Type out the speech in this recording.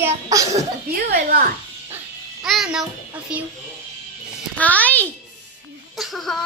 Yeah. A few or a lot? I don't know. A few. Hi.